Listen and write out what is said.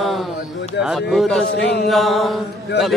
অদ্ভুত শৃঙ্গ।